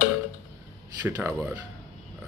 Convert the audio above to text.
সেটা আবার।